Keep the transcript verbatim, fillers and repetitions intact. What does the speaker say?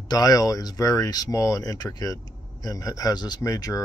Dial is very small and intricate and has this major.